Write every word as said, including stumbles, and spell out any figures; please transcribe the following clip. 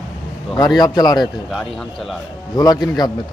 तो गाड़ी आप चला रहे थे? गाड़ी हम चला रहे थे। झोला किन के हाथ में था?